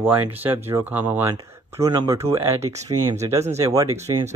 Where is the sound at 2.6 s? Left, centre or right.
Right.